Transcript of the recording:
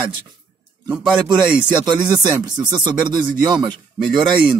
Não pare por aí, se atualize sempre. Se você souber dois idiomas, melhor ainda.